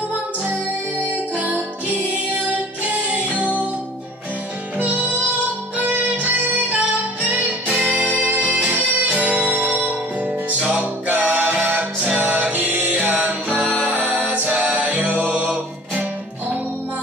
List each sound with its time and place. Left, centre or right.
1.1 s music: right
4.7 s music: right
13.8 s a capella: right
14.3 s music: right